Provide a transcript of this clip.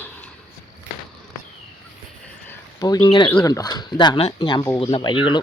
അപ്പോൾ ഇങ്ങനെ ഇത് കണ്ടോ, ഇതാണ് ഞാൻ പോകുന്ന വഴികളും.